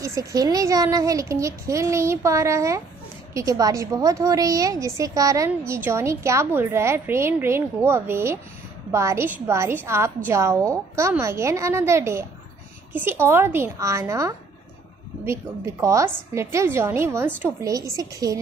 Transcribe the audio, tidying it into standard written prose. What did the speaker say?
इसे खेलने जाना है, लेकिन ये खेल नहीं पा रहा है क्योंकि बारिश बहुत हो रही है, जिसके कारण ये जॉनी क्या बोल रहा है, rain rain go away, बारिश बारिश आप जाओ, come again another day, किसी और दिन आना, because little Johnny wants to play, इसे खेलना।